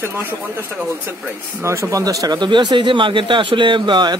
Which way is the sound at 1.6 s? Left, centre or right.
Right.